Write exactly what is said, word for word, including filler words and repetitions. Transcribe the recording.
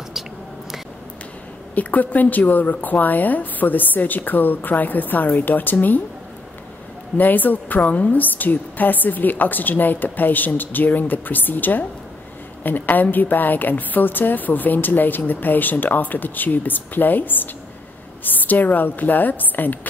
Equipment you will require for the surgical cricothyroidotomy: nasal prongs to passively oxygenate the patient during the procedure, an ambu bag and filter for ventilating the patient after the tube is placed, sterile gloves and